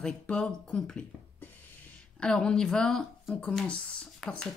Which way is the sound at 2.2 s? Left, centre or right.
Centre.